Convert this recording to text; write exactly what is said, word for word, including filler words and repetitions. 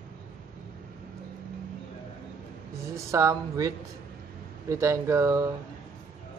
This is some with rectangle.